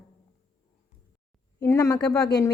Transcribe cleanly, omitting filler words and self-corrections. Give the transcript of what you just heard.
ഇനി നമുക്ക് ബൊഗൈൻ.